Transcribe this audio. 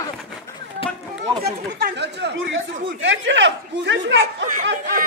Vur gitsin vur. Selçuk! Selçuk at at at.